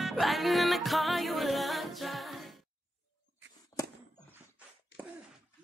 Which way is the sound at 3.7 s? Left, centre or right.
Centre.